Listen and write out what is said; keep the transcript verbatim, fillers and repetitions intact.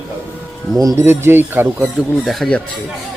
মন্দিরের যে এই কারুকার্যগুলো দেখা যাচ্ছে।